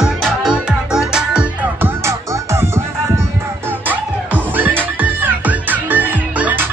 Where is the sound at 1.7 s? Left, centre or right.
Right.